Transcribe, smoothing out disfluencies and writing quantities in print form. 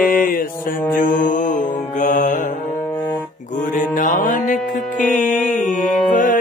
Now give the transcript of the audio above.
संजोगा, गुरु नानक की।